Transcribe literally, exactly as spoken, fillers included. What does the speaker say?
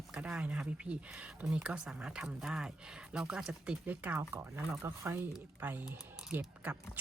ก็ได้นะคะพี่ๆตัวนี้ก็สามารถทำได้ เราก็อาจจะติดด้วยกาวก่อนแล้วเราก็ค่อยไปเย็บกับ